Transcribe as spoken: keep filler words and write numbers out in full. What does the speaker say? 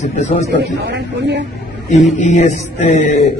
Empezó esto aquí. Ahora en junio. Y, y este...